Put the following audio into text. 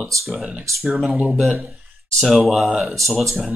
Let's go ahead and experiment a little bit. So let's go ahead and